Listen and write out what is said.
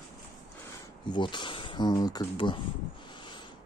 Вот, как бы.